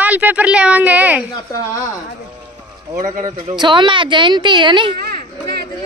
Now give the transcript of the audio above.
Wallpaper लेवांगे। छो में जयंती है नहीं।